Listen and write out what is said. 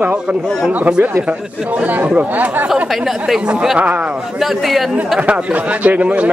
Con không biết gì hả? Không phải nợ tình. À, nợ tiền. À, tiền.